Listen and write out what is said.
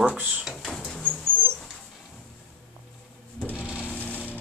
Works.